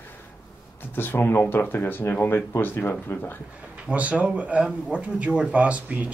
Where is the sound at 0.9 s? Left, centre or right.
Left.